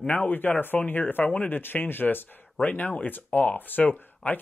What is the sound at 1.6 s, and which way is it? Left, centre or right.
Speech, left.